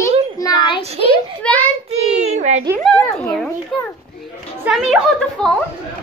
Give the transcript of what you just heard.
19, 20. Ready now? Here we go. Sammy, you hold the phone.